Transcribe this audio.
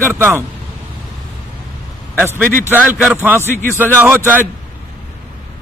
करता हूं। Speedy trial कर फांसी की सजा हो चाहे।